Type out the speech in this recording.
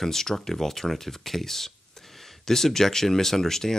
Constructive alternative case. This objection misunderstands.